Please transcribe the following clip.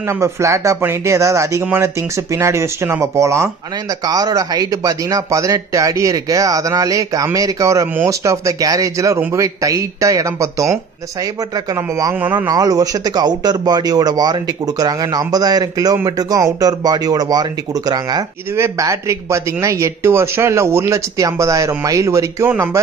நம்ம ஃபிளாட்டாக பண்ணிட்டு ஏதாவது அதிகமான திங்ஸ் பின்னாடி வச்சுட்டு நம்ம போகலாம். ஆனால் இந்த காரோட ஹைட்டு பார்த்தீங்கன்னா 18 அடி இருக்கு. அதனாலே அமெரிக்காவோட most of the கேரேஜில் ரொம்பவே டைட்டாக இடம் பத்தும். இந்த சைபர் ட்ரக்கை நம்ம வாங்கினோம்னா 4 வருஷத்துக்கு அவுட்டர் பாடியோட வாரண்டி கொடுக்குறாங்க. 50,000 கிலோமீட்டருக்கும் அவுட்டர் பாடியோட வாரண்டி கொடுக்குறாங்க. இதுவே பேட்டரிக்கு பார்த்தீங்கன்னா 8 வருஷம் இல்லை 1,50,000 மைல் வரைக்கும் நம்ம